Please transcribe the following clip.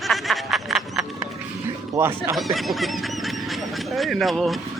Wash out eh. Ay, nako.